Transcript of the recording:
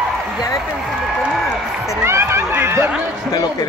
Y ya ve pensando cómo me vas a hacer el vestido. Te lo